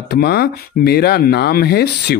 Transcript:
आत्मा, मेरा नाम है शिव।